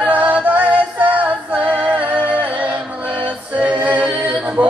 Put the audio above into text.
Радуйся, земле, син.